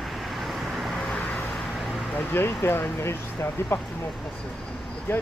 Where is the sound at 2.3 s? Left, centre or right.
Left.